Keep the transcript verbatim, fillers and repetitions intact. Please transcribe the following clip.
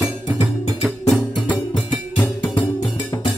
(no speech)